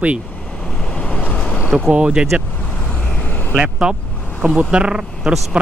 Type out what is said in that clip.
Toko gadget, laptop, komputer, terus.